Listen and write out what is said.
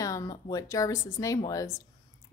What Jarvis's name was.